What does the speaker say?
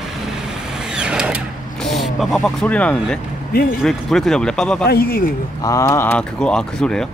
빠바박 소리 나는데? 예. 브레이크 잡을 때 빠바박. 아, 이거. 그거, 그 소리예요?